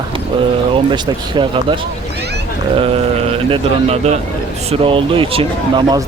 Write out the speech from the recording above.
15 dakikaya kadar nedir onun adı, süre olduğu için namaz.